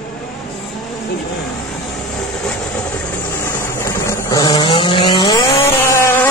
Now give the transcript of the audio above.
(no speech)